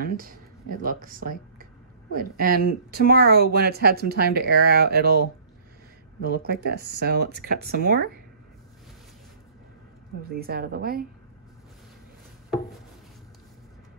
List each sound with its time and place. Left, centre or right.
0.0 s speech: right
10.3 s speech: right